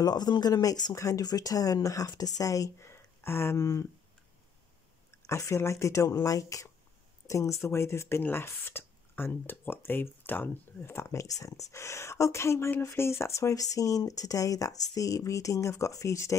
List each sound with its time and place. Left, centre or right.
0.0 s speech: left
2.9 s speech: left
5.2 s speech: left
6.0 s speech: left